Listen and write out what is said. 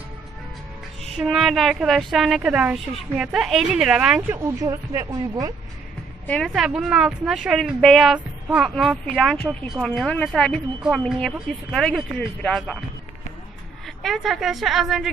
Şunlar da arkadaşlar ne kadarmış fiyatı? 50 lira. Bence ucuz ve uygun. Ve mesela bunun altına şöyle bir beyaz pantolon falan çok iyi kombin olur. Mesela biz bu kombini yapıp Yusuf'lara götürürüz birazdan. Evet arkadaşlar, az önce